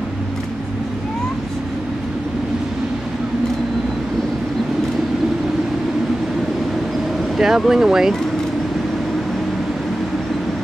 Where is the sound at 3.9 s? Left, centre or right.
Centre.